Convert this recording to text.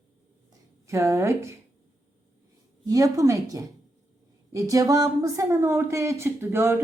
Kök, yapım eki. Cevabımız hemen ortaya çıktı. Gördünüz.